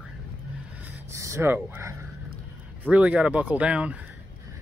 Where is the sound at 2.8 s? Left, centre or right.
Centre.